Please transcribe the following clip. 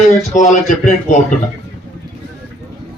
ఉపయోగించుకోవాలని చెప్పి నేను కోరుతున్నా.